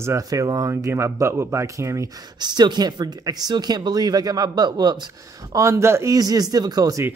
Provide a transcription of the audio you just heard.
Feilong getting my butt whooped by Cammy. Still can't forget. I still can't believe I got my butt whooped on the easiest difficulty.